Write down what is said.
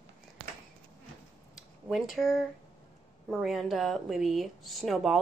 Winter, Miranda, Libby, Snowball.